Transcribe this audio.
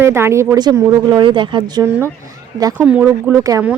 দাঁড়িয়ে পড়েছে মোরগ লড়াই দেখার জন্য। দেখো মোরগগুলো কেমন।